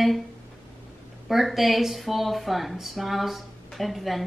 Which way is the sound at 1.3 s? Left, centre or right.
Centre.